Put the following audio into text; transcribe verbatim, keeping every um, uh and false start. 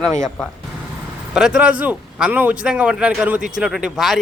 అయ్యప్ప. ప్రతిరోజు అన్నం ఉచితంగా వండడానికి అనుమతి ఇచ్చినటువంటి భారీ.